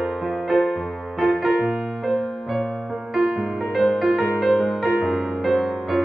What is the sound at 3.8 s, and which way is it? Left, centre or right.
Music, centre.